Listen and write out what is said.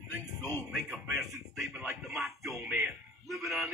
Think so? Make a fashion statement like the Macho Man. Living on